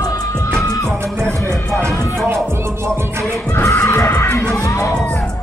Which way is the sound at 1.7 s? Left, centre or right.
Right.